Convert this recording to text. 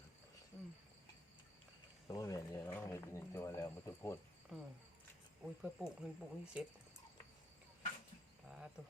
แต่ว่าแม่นเนี่ยเนาะ เฮ็ดนี่จะว่าแล้วมันจะโพด อุ้ย เพื่อปลูกนั่นปลูกนี่เสร็จ ปาโต